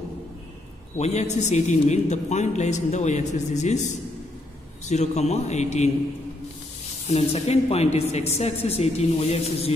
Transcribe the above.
Y-axis 18 means the point lies in the y-axis. This is 0, 18. And then second point is x-axis 18, y-axis.